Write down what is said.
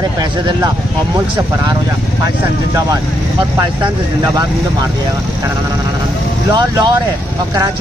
पैसे दिला और मुल्क से फरार हो जा। पाकिस्तान जिंदाबाद। और पाकिस्तान से जिंदाबाद नहीं तो मार दिया। लाहौर लाहौर है और कराची।